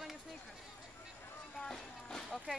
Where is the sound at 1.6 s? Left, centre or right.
Centre.